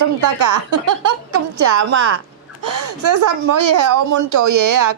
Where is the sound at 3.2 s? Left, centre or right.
Right.